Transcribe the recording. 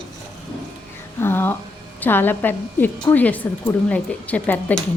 చాలా పెద్ద ఎక్కువ చేస్తుంది కుడుములు అయితే, పెద్ద గిన్నె.